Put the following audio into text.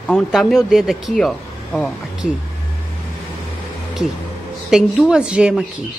Onde tá meu dedo aqui, ó. Ó, aqui. Aqui. Tem duas gemas aqui.